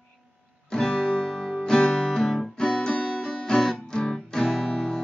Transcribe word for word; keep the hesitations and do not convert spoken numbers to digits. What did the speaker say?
(no speech)